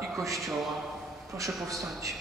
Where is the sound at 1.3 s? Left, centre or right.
Right.